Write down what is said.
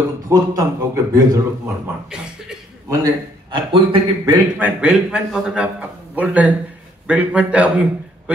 যখন ধরতাম কাউকে বেধড়ক মার মারতাম, মানে। আর ওই থেকে বেল্টম্যান কথাটা বললেন, বেল্টম্যানটা আমি